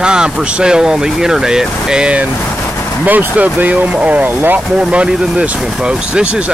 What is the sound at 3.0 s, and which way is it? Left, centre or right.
Speech, right.